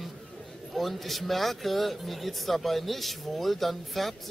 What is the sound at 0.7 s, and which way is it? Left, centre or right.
Speech, centre.